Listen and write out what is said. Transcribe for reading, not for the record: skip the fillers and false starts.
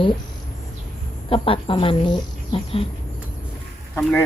ก็ปักประมาณนี้นะคะ ทำเล